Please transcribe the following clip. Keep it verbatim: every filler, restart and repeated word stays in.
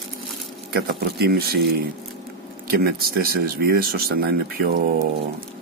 Κατά προτίμηση και με τις τέσσερις βίδες, ώστε να είναι πιο